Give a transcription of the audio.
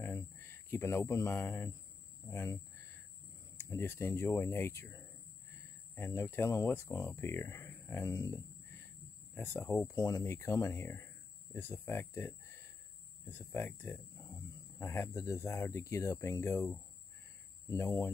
And keep an open mind and just enjoy nature. And no telling what's going to appear. And that's the whole point of me coming here, is the fact that I have the desire to get up and go, knowing.